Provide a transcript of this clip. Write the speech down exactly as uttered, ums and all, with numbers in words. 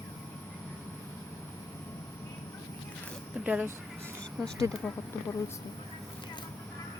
তো ঢেঁড়স গাছটি দেখো কত বড় হয়েছে।